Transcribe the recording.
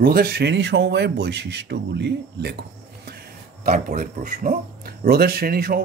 রোধের শ্রেণী সমবায়ের বৈশিষ্ট্যগুলি লেখো। তারপরের প্রশ্ন, রোধের শ্রেণী।